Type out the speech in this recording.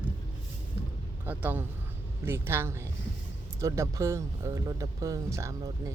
เขาต้องหลีกทางให้ รถดับเพลิง เออ รถดับเพลิงสามรถนี่